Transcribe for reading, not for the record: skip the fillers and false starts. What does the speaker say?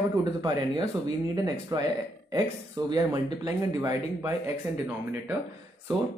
Have a 2 to the power n here, so we need an extra x. So we are multiplying and dividing by x and denominator. So